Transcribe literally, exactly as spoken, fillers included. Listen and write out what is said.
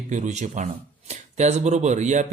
पेरूचे पानं. त्याचबरोबर या.